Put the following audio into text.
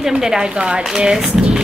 Item that I got is the